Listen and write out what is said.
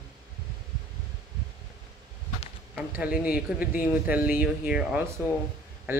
I'm telling you, you could be dealing with a Leo here also, a